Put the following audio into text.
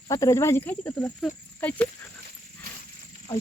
पात्राची भाजी खायची का तुला? खायची?